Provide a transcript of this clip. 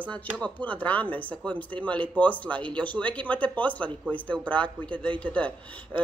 Znači, ova puna drame sa kojim ste imali posla ili još uvijek imate posla vi koji ste u braku itd. itd.